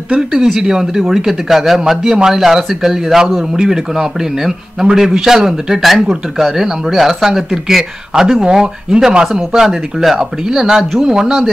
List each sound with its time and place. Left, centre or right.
0.1 s speech: centre